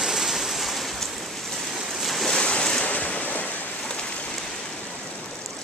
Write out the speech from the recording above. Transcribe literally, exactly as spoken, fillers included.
(no speech)